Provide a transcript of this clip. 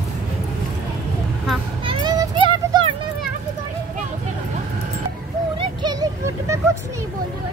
हाँ। यहाँ पे दौड़ने, यहाँ पे दौड़ने, पूरे खेलने में कुछ नहीं बोल रही।